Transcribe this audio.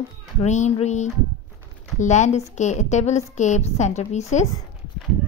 Greenery, landscape, tablescape centerpieces.